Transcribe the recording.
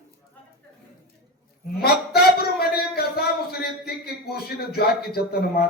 ಮತ್ತೊಬ್ರು ಮನೆ ಕಸ ಮುಸುರಿ ತಿಕ್ಕಿ ಕೂಸಿನ ಜ್ವಾಕಿ ಜತನ.